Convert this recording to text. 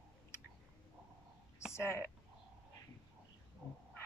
So.